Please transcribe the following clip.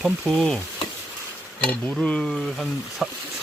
펌프 물을 한